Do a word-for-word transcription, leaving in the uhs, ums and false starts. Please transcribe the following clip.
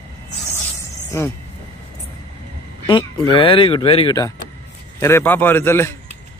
ம் ம் very good, very குட்டா. Array பாப்பா வருது தள்ளு.